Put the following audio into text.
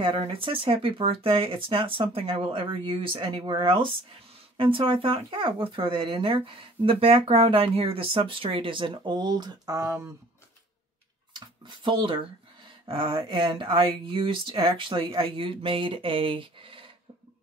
Pattern. It says happy birthday. It's not something I will ever use anywhere else. And so I thought, yeah, we'll throw that in there. In the background on here, the substrate is an old folder. And I made a